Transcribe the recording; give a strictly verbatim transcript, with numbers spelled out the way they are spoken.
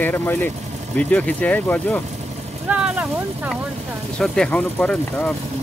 मैले भिडियो खिचेँ है बज्यू। ल ल हुन्छ हुन्छ। यसो देखाउनु पर्यो नि त।